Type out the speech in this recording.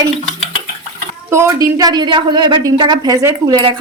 তো ডিমটা দিয়ে দেওয়া হলো, এবার ডিমটাকে ভেজে তুলে রাখা।